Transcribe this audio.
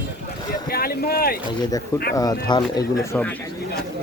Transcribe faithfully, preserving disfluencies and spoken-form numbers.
এই যে দেখুন, ধান এগুলো সব।